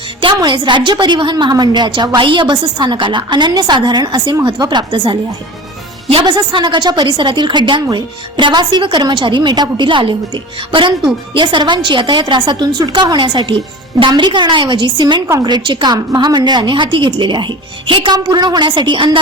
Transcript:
त्यामुळेच राज्य परिवहन महामंडळाच्या वाई या बसस्थानकाला अनन्यसाधारण असे महत्त्व प्राप्त झाले आहे. या बसस्थानकाच्या परिसरातील खड्ड्यांमुळे प्रवासी व कर्मचारी मेटाकुटीला आले होते. परंतु या सर्वांची आता या त्रासातून सुटका होण्यासाठी डांबरीकरणाऐवजी सिमेंट कॉन्क्रीटचे काम महामंडळाने हाती घेतलेले आहे. हे काम पूर्ण होण्यासाठी अंदाजे